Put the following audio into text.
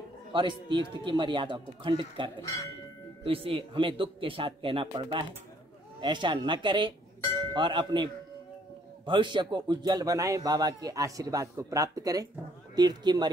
और इस तीर्थ की मर्यादा को खंडित कर रहे हैं। तो इसे हमें दुख के साथ कहना पड़ रहा है, ऐसा न करें और अपने भविष्य को उज्जवल बनाएं, बाबा के आशीर्वाद को प्राप्त करें। तीर्थ की मर्यादा।